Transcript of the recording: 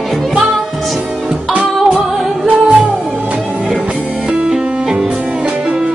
But our love.